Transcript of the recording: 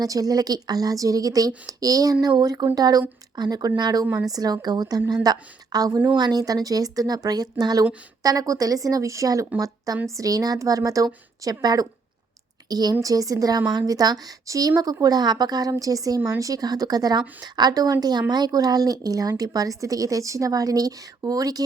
చెల్లెలకి అలా జరిగితే ఏ అన్న ఊరుకుంటాడు అనుకున్నాడు మనసులో గౌతమ్ నంద. అవును అని తను చేస్తున్న ప్రయత్నాలు, తనకు తెలిసిన విషయాలు మొత్తం శ్రీనాథ్ వర్మతో చెప్పాడు. ఏం చేసిందిరా మాన్విత? చీమకు కూడా అపకారం చేసే మనిషి కాదు కదరా. అటువంటి అమాయకురాల్ని ఇలాంటి పరిస్థితికి తెచ్చిన వాడిని ఊరికే.